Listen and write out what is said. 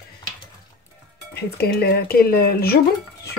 حيت كاين الجبن.